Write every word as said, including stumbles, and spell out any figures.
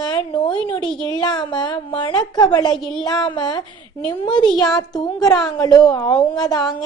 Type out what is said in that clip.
நோய் நொடி இல்லாம மனக்கவலை இல்லாம நிம்மதியா தூங்குறாங்களோ அவங்க தாங்க.